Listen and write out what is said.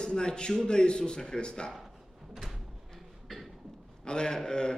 На чудо Ісуса Христа. Але